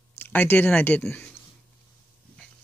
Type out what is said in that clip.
I did and I didn't.